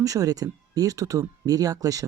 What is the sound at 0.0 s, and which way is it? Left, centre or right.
Speech, right.